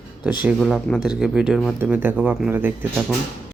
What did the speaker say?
তো সেগুলো আপনাদেরকে ভিডিওর মাধ্যমে দেখাবো, আপনারা দেখতে থাকুন।